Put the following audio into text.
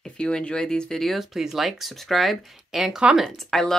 If you enjoy these videos, please like, subscribe, and comment. I love